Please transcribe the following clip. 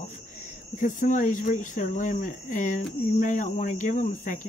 Because somebody's reached their limit and you may not want to give them a second.